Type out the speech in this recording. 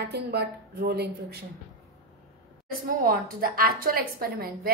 Nothing but rolling friction. Let's move on to the actual experiment.